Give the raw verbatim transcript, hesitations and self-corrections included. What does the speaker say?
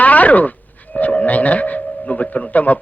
ఆరు. చూడనాయనా, నువ్వు ఇక్కడ ఉంటే మా.